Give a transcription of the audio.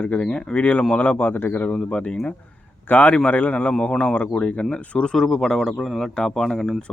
இருக்குதுங்க. வீடியோவில் முதல்ல பார்த்துட்டு இருக்கிறது வந்து பார்த்தீங்கன்னா காரி மறையில் நல்லா முகனாக வரக்கூடிய கன்று, சுறுசுறுப்பு படபடப்பில் நல்லா டாப்பான கன்றுன்னு.